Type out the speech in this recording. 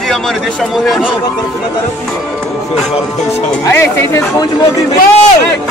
Mano, deixa morrer não. Aí, vocês respondem movimento.